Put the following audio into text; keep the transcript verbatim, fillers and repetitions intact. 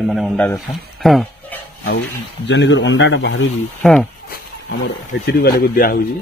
ମାନେ ଅଣ୍ଡା ଦେସନ୍। ହଁ। ଆଉ ଯେନ୍ ଅଣ୍ଡାଟା ବାହାରୁଛି, ହଁ ଆମର ହେଚରି ବାଲାକୁ ଦିଆ ହଉଛି।